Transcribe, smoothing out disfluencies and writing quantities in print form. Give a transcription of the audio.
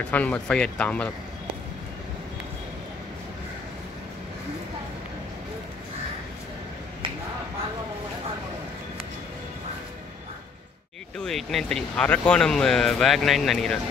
Platform number 5 at Tambaram. 32893 Arakkonam wake 9 நினைக்கிறேன்.